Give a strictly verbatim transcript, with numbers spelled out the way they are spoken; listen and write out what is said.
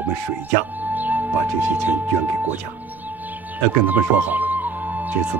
我们水家把这些钱捐给国家。呃，跟他们说好了，这次。